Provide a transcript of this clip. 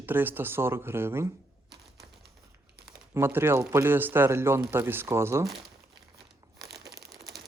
340 гривень. Матеріал поліестер, льон та віскоза.